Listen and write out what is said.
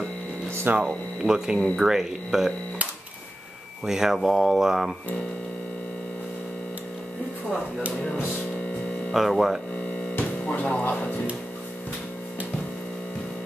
It's not looking great, but we have all Let me pull out the other windows. Other what? Horizontal outlet too.